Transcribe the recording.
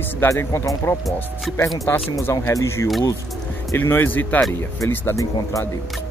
Felicidade é encontrar um propósito. Se perguntássemos a um religioso, ele não hesitaria. Felicidade é encontrar Deus.